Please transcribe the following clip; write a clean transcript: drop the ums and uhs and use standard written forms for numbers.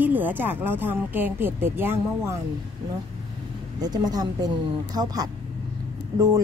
ที่เหลือจากเราทำแกงเผ็ดเป็ดย่างเมื่อวานเนาะ เดี๋ยวจะมาทำเป็นข้าวผัด ดู